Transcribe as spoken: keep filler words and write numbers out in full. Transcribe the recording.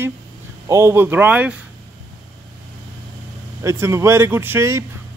All-wheel drive. It's in very good shape.